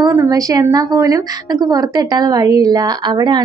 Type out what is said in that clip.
തോന്നും. പക്ഷെ എന്നാൽ പോലും നമുക്ക് പുറത്തെത്താതെ വഴിയില്ല. അവിടെ.